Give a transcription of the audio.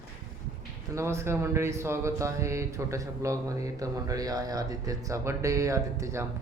तर नमस्कार मंडळी, स्वागत आहे छोट्याशा ब्लॉगमध्ये. तर मंडळी, आहे आदित्यचा बड्डे. आदित्य जाम.